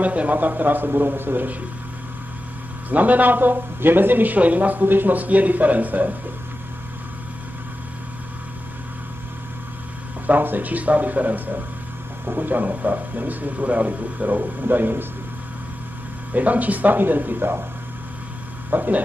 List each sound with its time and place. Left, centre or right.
0.0 s speech: right
2.9 s speech: right
10.2 s speech: right
16.3 s speech: right
18.7 s speech: right